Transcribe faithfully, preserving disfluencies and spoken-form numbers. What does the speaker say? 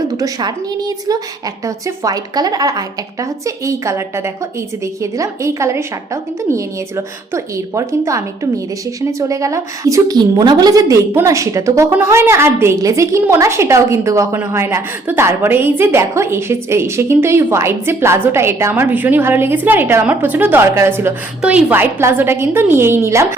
দুটো শার্ট নিয়ে নিয়েছিল, একটা হচ্ছে হোয়াইট কালার আর একটা হচ্ছে এই কালারটা। দেখো, এই যে দেখিয়ে দিলাম, এই কালারের শার্টটাও কিন্তু নিয়ে নিয়েছিল। তো এরপর কিন্তু আমি একটু মেয়েদের সেকশনে চলে গেলাম। কিছু কিনবো না বলে যে দেখবো না সেটা তো কখনো হয় না, আর দেখলে যে কিনবো না সেটাও কিন্তু কখনো হয় না। তো তারপরে এই যে দেখো, এসে এসে কিন্তু এই হোয়াইট যে প্লাজোটা, এটা আমার ভীষণই ভালো লেগেছিল আর এটা আমার প্রচণ্ড দরকার ছিল। তো এই হোয়াইট প্লাজোটা কিন্তু নিয়েই নিলাম।